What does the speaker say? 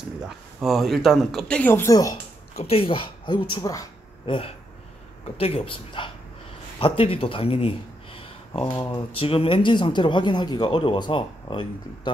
일단은 껍데기 없어요. 껍데기가, 아이고 추워라. 예, 껍데기 없습니다. 배터리도 당연히 지금 엔진 상태를 확인하기가 어려워서 일단.